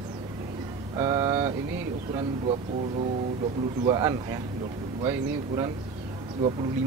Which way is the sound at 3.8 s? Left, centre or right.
Centre.